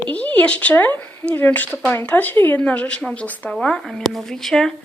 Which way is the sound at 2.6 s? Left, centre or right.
Left.